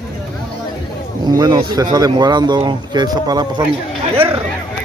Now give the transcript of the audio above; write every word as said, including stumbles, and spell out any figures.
Bueno, se está demorando. ¿Qué está para pasando?